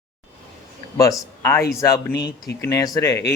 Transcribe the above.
બસ આ હિસાબની થિકનેસ રહે. એ.